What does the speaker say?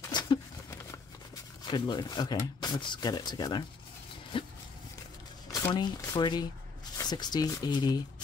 Good Lord. Okay, let's get it together. 20, 40, 60, 80,